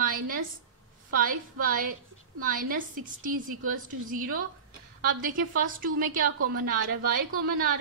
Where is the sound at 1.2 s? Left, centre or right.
Right.